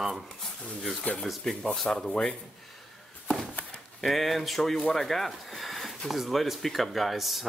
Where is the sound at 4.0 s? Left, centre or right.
Centre.